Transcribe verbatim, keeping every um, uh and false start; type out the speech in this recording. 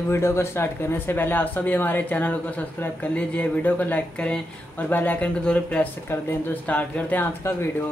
Video को start करने से पहले आप सभी हमारे चैनल को सब्सक्राइब कर लीजिए, वीडियो को लाइक करें और बेल आइकन को जरूर प्रेस कर दें। तो स्टार्ट करते हैं आज का वीडियो।